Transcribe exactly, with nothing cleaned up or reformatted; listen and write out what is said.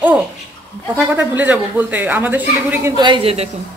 ও কথা কথা ভুলে যাব বলতে, আমাদের শিলিগুড়ি কিন্তু এই যে দেখুন।